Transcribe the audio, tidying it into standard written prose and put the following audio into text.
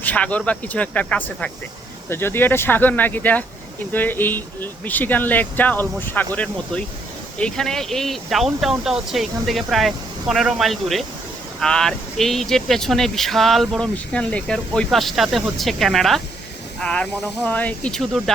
সাগর বা কিছু একটার কাছে থাকতে। তো যদিও এটা সাগর না কিটা, কিন্তু এই মিশিগান লেকটা অলমোস্ট সাগরের মতোই। এইখানে এই ডাউন টাউনটা হচ্ছে এখান থেকে প্রায় 15 মাইল দূরে। আর এই যে পেছনে বিশাল বড় মিশিগান লেকের ওই পাশটাতে হচ্ছে কানাডা। আর মনে হয় কিছু দূর।